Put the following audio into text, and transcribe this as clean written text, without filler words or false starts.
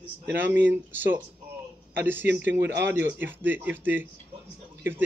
You know what I mean? So at the same thing with audio, if the